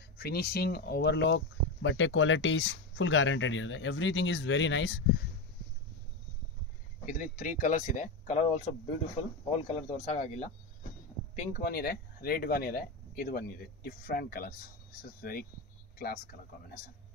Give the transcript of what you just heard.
Finishing, overlock, ಬಟ್ಟೆ qualities full guaranteed ಇರುತ್ತೆ. Everything is very nice. ಇದರಲ್ಲಿ ತ್ರೀ ಕಲರ್ಸ್ ಇದೆ. Colour also beautiful. All colour ತೋರ್ಸೋಕ್ಕಾಗಿಲ್ಲ. Pink one ಇದೆ, red one ಇದೆ, ಇದು ಒನ್ ಇದೆ. Different colours. This is very class colour combination.